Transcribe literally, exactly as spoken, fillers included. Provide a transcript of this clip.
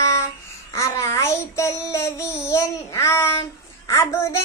അറഅയ്തല്ലദീ യൻആ അബ്ദൻ.